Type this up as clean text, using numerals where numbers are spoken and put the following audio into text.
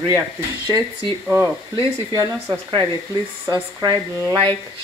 Really appreciate you all. Please, if you are not subscribed, please subscribe, like,